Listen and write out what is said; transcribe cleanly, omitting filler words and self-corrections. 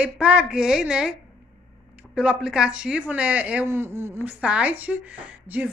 E paguei, né, pelo aplicativo, né, é um site de